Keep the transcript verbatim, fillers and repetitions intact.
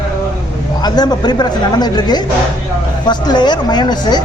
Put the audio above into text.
அதுதான் இப்போ ப்ரிப்பரேஷன் நடந்துகிட்டு இருக்கு. First layer mayonnaise.